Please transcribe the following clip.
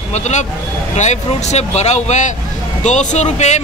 मतलब dry fruit से भरा हुआ है। 200 रुपये।